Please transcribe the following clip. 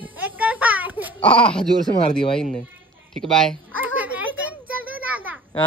एक और बार। जोर से मार दिया भाई इनने। ठीक है बाय। और होली के दिन जरूर आना।